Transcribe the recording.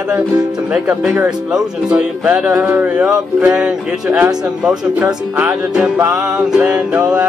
To make a bigger explosion. So you better hurry up and get your ass in motion, 'cause hydrogen bombs and all that.